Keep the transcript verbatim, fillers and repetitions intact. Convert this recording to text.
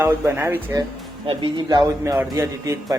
Blouse બનાવી છે ને બીજી બ્લાઉઝ મેં અડધી અડધી ટીચ.